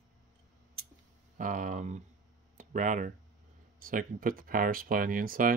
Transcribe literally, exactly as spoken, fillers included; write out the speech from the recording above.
um, router. So I can put the power supply on the inside.